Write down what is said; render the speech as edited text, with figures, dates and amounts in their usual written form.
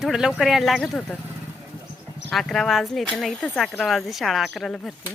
थोडं लवकर यायला लागत होतं. 11 वाजले तर ना, इथंच 11 वाजले, शाळा 11ला भरती.